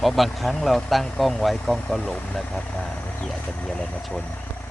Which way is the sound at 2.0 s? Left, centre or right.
Centre.